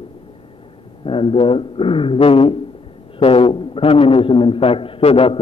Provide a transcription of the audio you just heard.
And so communism, in fact, stood up.